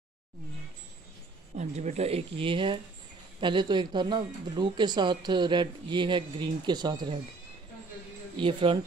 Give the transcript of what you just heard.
हाँ जी बेटा, एक ये है, पहले तो एक था ना ब्लू के साथ रेड, ये है ग्रीन के साथ रेड। ये फ्रंट।